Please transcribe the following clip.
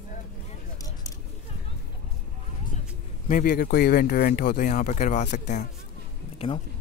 May be अगर कोई event विवेंट हो तो यहाँ पर करवा सकते हैं, you know.